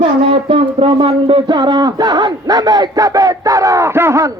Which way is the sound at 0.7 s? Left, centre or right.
Right.